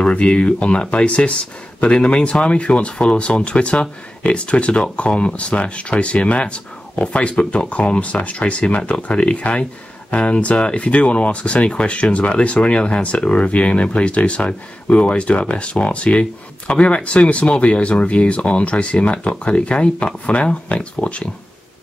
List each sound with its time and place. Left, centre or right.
0.0 s speech: left